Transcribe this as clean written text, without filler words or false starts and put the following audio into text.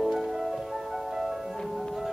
(no speech)